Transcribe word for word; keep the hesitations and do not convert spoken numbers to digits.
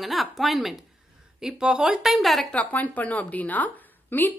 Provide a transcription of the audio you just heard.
Appointment. இப்போ whole time director appoint பண்ணோம் அப்படின்னா மீட்.